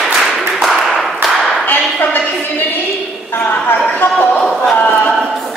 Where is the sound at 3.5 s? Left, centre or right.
Left.